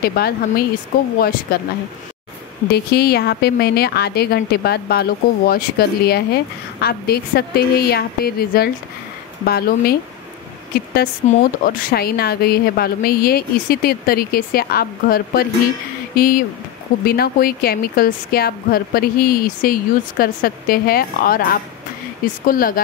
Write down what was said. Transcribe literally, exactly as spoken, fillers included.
बाद हमें इसको वॉश करना है। देखिए यहाँ पे मैंने आधे घंटे बाद बालों को वॉश कर लिया है। आप देख सकते हैं यहाँ पे रिज़ल्ट बालों में कितना स्मूथ और शाइन आ गई है बालों में। ये इसी तरीके से आप घर पर ही, ही बिना कोई केमिकल्स के आप घर पर ही इसे यूज़ कर सकते हैं और आप इसको लगा।